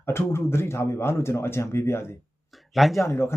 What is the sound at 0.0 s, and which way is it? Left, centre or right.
A man's voice, left.